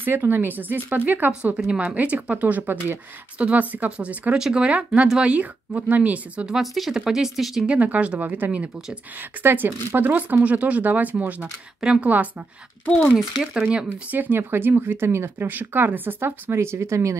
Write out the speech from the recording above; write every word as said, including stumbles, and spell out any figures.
Эту на месяц. Здесь по две капсулы принимаем, этих по тоже по две. сто двадцать капсул здесь. Короче говоря, на двоих вот на месяц. Вот двадцать тысяч, это по десять тысяч тенге на каждого витамины получается. Кстати, подросткам уже тоже давать можно. Прям классно. Полный спектр всех необходимых витаминов. Прям шикарный состав. Посмотрите, витамины.